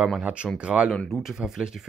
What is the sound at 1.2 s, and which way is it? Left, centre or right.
Speech, centre.